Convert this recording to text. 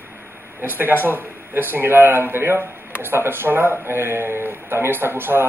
En este caso es similar al anterior. Esta persona también está acusada.